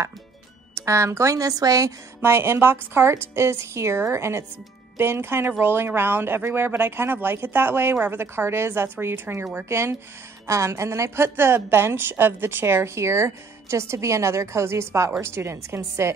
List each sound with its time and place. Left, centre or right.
0.7 s speech: right
2.2 s a woman's voice: right
10.4 s a woman's voice: right